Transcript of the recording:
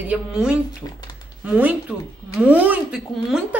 Muito, muito, muito e com muita